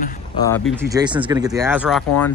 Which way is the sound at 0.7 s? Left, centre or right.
Centre.